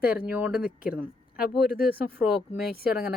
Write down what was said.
തെരഞ്ഞുകൊണ്ട് നിൽക്കുന്നു. അപ്പോൾ ഒരു ദിവസം ഫ്രോക്ക് മാക്സി അവിടെ ഇങ്ങനെ.